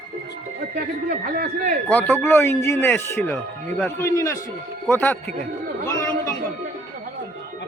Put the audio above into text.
কতগুলো ইঞ্জিন এসছিল নিবাত? দুটো ইঞ্জিন আসছিল। কোথার থেকে? গঙ্গারামপুর দমকল।